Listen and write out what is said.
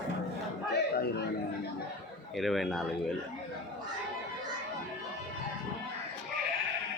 జత 24. 24,000.